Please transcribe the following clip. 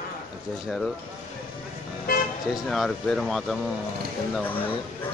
చేశారు. చేసిన వారి పేరు మాత్రము కింద ఉంది.